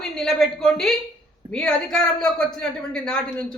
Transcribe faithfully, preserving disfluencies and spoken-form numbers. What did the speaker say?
నిలబెట్టుకోండి. మీరు అధికారంలోకి వచ్చినటువంటి నాటి నుంచి.